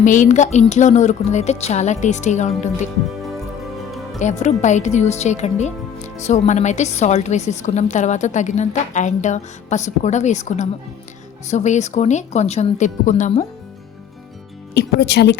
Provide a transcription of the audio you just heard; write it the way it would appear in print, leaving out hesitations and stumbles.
మెయిన్గా ఇంట్లో నూరుకున్నది అయితే చాలా టేస్టీగా ఉంటుంది. ఎవరు బయటది యూజ్ చేయకండి. సో మనమైతే సాల్ట్ వేసేసుకున్నాం, తర్వాత తగినంత అండ్ పసుపు కూడా వేసుకున్నాము. సో వేసుకొని కొంచెం తిప్పుకుందాము. ఇప్పుడు చలి.